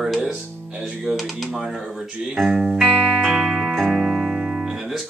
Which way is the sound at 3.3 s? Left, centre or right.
Centre.